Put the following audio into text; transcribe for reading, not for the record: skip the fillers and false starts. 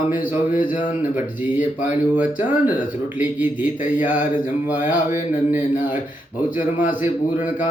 અમે સૌ જન. ભટજીએ પાળ્યું વચન, રસ રોટલી કીધી તૈયાર, જમવા આવે નરને નાર. બહુચર માસે પૂરણ.